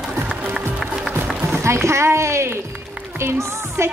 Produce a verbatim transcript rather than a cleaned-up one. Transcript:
Okay, in second.